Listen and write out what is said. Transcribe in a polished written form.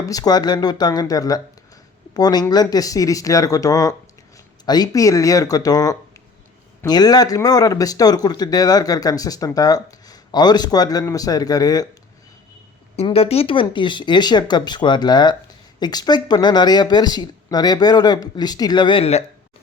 எப்படி ஸ்குவாட்லேருந்து விட்டாங்கன்னு தெரில. போன இங்கிலாந்து டெஸ்ட் சீரீஸ்லேயா இருக்கட்டும், ஐபிஎல்லையே இருக்கட்டும், எல்லாத்துலேயுமே அவரோட பெஸ்ட்டை அவர் கொடுத்துட்டே தான் இருக்கார் கன்சிஸ்டண்ட்டாக. அவர் ஸ்குவாட்லேருந்து மிஸ் ஆகிருக்காரு. இந்த T20 Asia cup ஸ்குவாடில் expect பண்ண நிறைய பேரோட லிஸ்ட் இல்லவே இல்லை.